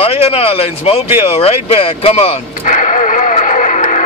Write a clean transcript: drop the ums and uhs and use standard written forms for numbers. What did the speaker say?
Hawaiian Islands, Mobile, right back. Come on.